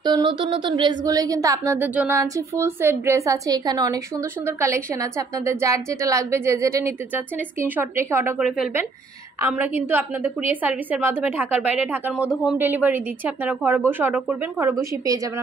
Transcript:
তো নতুন নতুন ড্রেসগুলোই কিন্তু আপনাদের জন্য আনছি। Full set dress আছে এখানে, অনেক সুন্দর সুন্দর কালেকশন আছে। আপনাদের যার যেটা লাগবে, যে যেটা নিতে চাচ্ছেন স্ক্রিনশট রেখে অর্ডার করে ফেলবেন। আমরা কিন্তু আপনাদের কুরিয়ার সার্ভিসের মাধ্যমে ঢাকার বাইরে, ঢাকার মধ্যে হোম ডেলিভারি দিচ্ছি। আপনারা ঘরে বসে অর্ডার করবেন, ঘরে বসেই পেয়ে যাবেন।